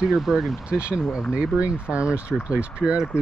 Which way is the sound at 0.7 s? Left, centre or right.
Right.